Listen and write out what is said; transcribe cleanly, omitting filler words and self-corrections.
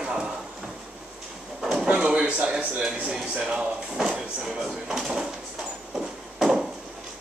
About that. Remember we were sat yesterday and he said, "Oh, he's going to send me back to England."